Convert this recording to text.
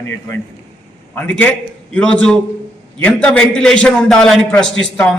అనేటువంటిది. అందుకే ఈరోజు ఎంత వెంటిలేషన్ ఉండాలని ప్రశ్నిస్తా.